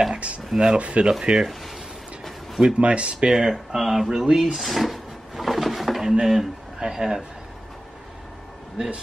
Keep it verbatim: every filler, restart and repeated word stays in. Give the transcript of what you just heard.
And that'll fit up here with my spare uh, release. And then I have this.